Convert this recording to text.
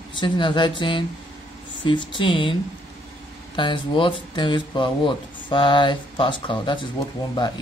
Same thing as writing 15 times what? 10 raised power what? 5 Pascal. That is what 1 bar.